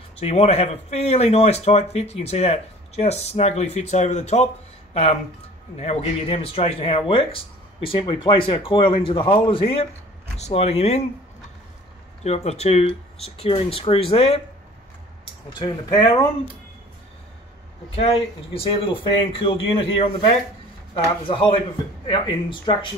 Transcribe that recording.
So you want to have a fairly nice tight fit. You can see that just snugly fits over the top. Now we'll give you a demonstration of how it works. We simply place our coil into the holders here, sliding him in, do up the two securing screws there. We'll turn the power on. Okay, as you can see, a little fan cooled unit here on the back. There's a whole heap of instructions.